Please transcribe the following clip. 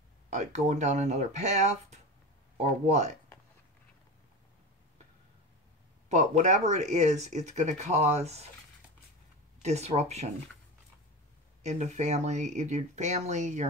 Going down another path or what. But whatever it is, it's going to cause disruption in the family, in your family, your